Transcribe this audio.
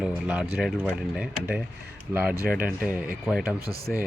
Large రేట్లు పడిండే. అంటే large rate అంటే ఎక్కువ ఐటమ్స్ వస్తే.